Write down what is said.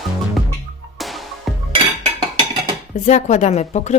Zakładamy pokrywę.